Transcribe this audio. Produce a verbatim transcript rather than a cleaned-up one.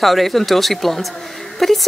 Heeft een tulsi plant. But it's